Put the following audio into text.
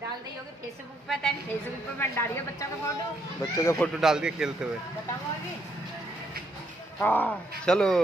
डाल दी होगी फेसबुक पे, तेन फेसबुक पे मैं डाली है बच्चों का फोटो। बच्चों का फोटो डाल दिया खेलते हुए। बताओ अभी। हाँ चलो।